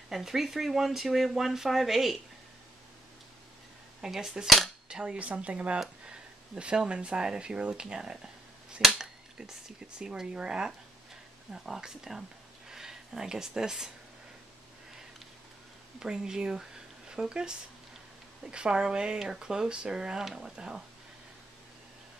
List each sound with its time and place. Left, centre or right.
0.1 s speech: centre
4.0 s speech: centre
4.8 s cutlery: right
5.2 s speech: right; by 12.2 s centre
12.6 s a sound: centre
16.0 s a woman's voice: centre